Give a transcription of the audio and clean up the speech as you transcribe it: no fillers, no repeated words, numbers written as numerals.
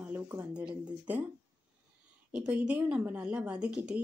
அளவுக்கு வந்துருந்தது. இப்போ இதையும் நம்ம நல்லா வதக்கிட்டு.